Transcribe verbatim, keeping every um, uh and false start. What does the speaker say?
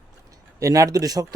এই নাট দুটি শক্ত।